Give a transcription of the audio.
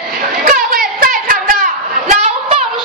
各位在场的劳动。